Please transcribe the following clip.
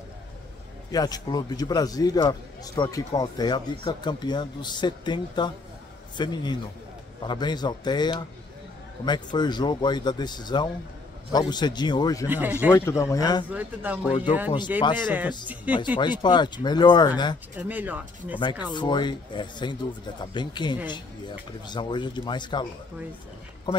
Yacht Clube de Brasília, estou aqui com a Alteia Bica, campeã dos 70 feminino. Parabéns, Alteia. Como é que foi o jogo aí da decisão? Logo cedinho hoje, né? Às 8 da manhã. Às 8 da manhã, acordou com os ninguém pássaros, merece. Mas faz parte, melhor, né? É melhor. Como é que calor. Foi? É, sem dúvida, tá bem quente. E a previsão hoje é de mais calor. Pois é. Como